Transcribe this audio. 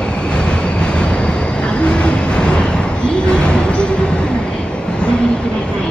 危ないですから、黄色い点字ブロックまでお下がりください。